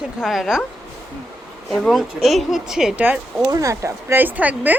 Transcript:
ঘাড়া এবং এই হচ্ছে এটার ওড়নাটা। প্রাইস থাকবে।